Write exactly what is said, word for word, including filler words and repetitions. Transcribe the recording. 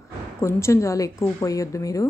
కొంచెం చాలు, ఎక్కువ పోయొద్దు మీరు.